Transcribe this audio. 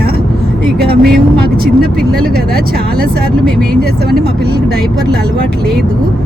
ఇక మేము మాకు చిన్న పిల్లలు కదా, చాలాసార్లు మేము ఏం చేస్తామంటే మా పిల్లలకి డైపర్లు అలవాటు లేదు.